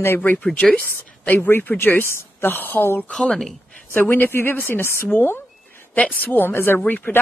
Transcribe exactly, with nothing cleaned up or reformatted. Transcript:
They reproduce, they reproduce the whole colony. So when, if you've ever seen a swarm, that swarm is a reproduction.